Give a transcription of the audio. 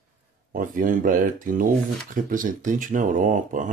O avião Embraer tem novo representante na Europa.